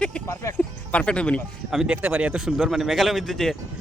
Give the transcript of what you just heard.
Perfect. Perfect হইব নি? আমি দেখতে পারি এত সুন্দর, মানে মেঘালয়ের মধ্যে যে।